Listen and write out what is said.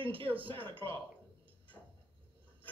Didn't kill Santa Claus.